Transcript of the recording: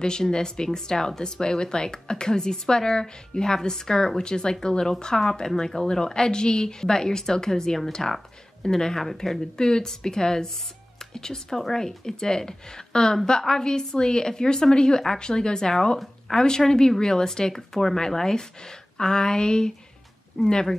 Envision this being styled this way with like a cozy sweater. You have the skirt, which is like the little pop and like a little edgy, but you're still cozy on the top. And then I have it paired with boots because it just felt right. It did. But obviously, if you're somebody who actually goes out, I was trying to be realistic for my life. I never